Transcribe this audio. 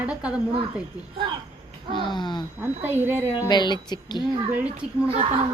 ನಡಕ್ ಅದು ಮುಣಗ್ತೈತಿ ಅಂತ ಹಿರಿಯರು ಹೇಳ. ಬೆಳ್ಳಿ ಚಿಕ್ಕಿ. ಬೆಳ್ಳಿ ಚಿಕ್ಕಿ ಮುಣಗತನ.